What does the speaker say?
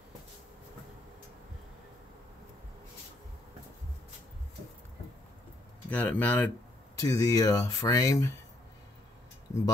Got it mounted to the frame.